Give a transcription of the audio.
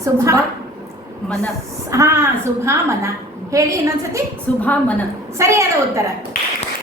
ಸುಭಾ ಮನ. ಹಾ, ಸುಭಾಮನ. ಹೇಳಿ ಇನ್ನೊಂದ್ಸತಿ. ಸುಭಾಮನ. ಸರಿಯಾದ ಉತ್ತರ.